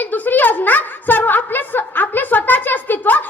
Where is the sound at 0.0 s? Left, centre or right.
Left.